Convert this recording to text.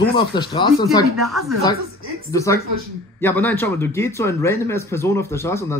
Auf der Straße und sag, du sagst, ja, aber nein, schau mal, du gehst zu einer random ass Person auf der Straße und dann